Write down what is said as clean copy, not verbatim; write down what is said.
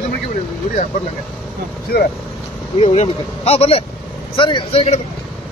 ಬರ್ಲಂಗೆ ಸೀದಾ ಹಾಂ ಬರಲೇ ಸರಿ ಸರಿ ಕಡೆ.